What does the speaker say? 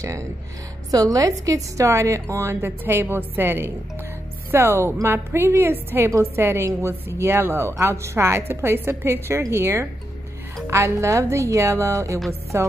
So let's get started on the table setting. So my previous table setting was yellow. I'll try to place a picture here. I love the yellow. It was so